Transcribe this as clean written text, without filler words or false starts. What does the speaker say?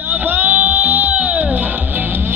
ไป